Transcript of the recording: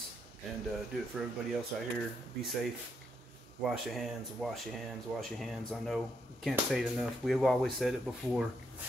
And do it for everybody else out here. Be safe. Wash your hands, wash your hands, wash your hands. I know, can't say it enough. We have always said it before.